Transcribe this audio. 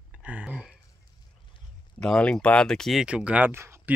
Dá uma limpada aqui que o gado